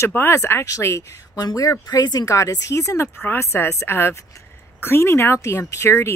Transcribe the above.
Shabah is actually, when we're praising God, is he's in the process of cleaning out the impurities.